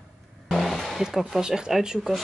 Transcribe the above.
Dit kan ik pas echt uitzoeken als